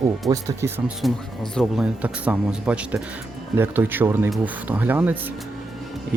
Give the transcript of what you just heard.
О, ось такий Samsung зроблений так само. Ось бачите, як той чорний був глянець.